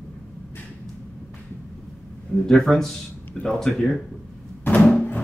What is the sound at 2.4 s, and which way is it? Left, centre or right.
A man's voice, centre.